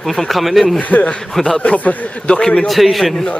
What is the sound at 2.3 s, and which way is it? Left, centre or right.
Speech, left.